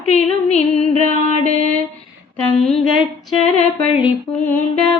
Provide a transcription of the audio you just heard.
நின்றாடு தங்கச் சரபளி பூண்ட.